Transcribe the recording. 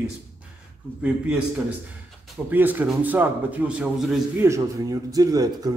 Pie pieskares, pa pieskaru un sāk, bet jūs jau uzreiz griežot viņu dzirdēt, ka